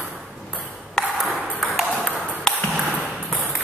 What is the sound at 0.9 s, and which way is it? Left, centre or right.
Ping, centre.